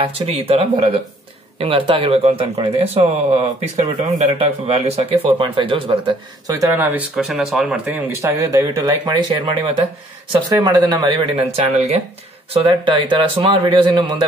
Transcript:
Actually ಈ ತರ ಬರೋದು. ನಿಮ್ಗೆ ಅರ್ಥ ಆಗಿರ್ಬೇಕು ಅಂತ ಅನ್ಕೊಂಡಿದ್ದೆ. So P square by 2m direct ಆಗಿ ವ್ಯಾಲ್ಯೂಸ್ ಹಾಕಿ 4.5 ಜೌಲ್ಸ್ ಬರುತ್ತೆ. ಸೊ ಈ ತರ ನಾವು ಇಷ್ಟು ಕ್ವಶನ್ ಸಾಲ್ವ್ ಮಾಡ್ತೀವಿ. ನಿಮ್ಗೆ ಇಷ್ಟ ಆಗಿದೆ ದಯವಿಟ್ಟು ಲೈಕ್ ಮಾಡಿ, ಶೇರ್ ಮಾಡಿ ಮತ್ತೆ ಸಬ್ಸ್ಕ್ರೈಬ್ ಮಾಡೋದನ್ನ ಮರಿಬೇಡಿ ನನ್ನ ಚಾನಲ್ಗೆ. ಸೊ that ಈ ತರ ಸುಮಾರು ವಿಡಿಯೋಸ್ ಇನ್ನು ಮುಂದೆ.